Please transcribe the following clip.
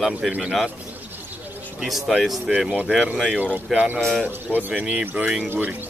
L-am terminat. Pista este modernă, europeană, pot veni Boeing-uri.